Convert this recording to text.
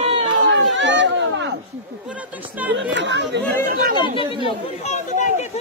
Burada.